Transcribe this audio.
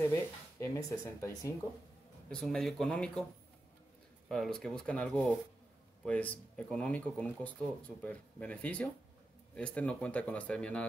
M65. Es un medio económico para los que buscan algo pues económico con un costo super beneficio. Este no cuenta con las terminales.